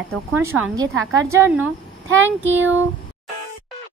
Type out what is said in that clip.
এতক্ষণ সঙ্গে থাকার জন্য thank you.